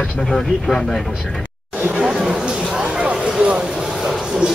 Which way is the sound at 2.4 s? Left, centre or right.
Right.